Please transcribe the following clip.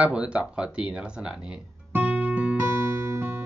ผมจะจับคอร์ด G ในลักษณะนี้